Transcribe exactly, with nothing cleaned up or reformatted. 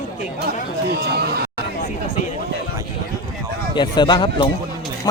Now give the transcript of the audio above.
เปลี่ยนเสิร์ฟบ้างครับหลง